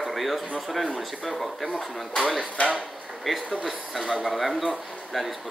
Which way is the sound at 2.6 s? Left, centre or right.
Left.